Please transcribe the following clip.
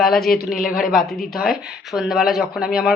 যেহেতু নীলের ঘরে বাতি দিতে হয়, সন্ধ্যাবেলা যখন আমি আমার।